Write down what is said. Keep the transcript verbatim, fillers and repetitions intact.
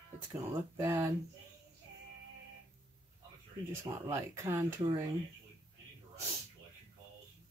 It's gonna look bad. You just want light contouring.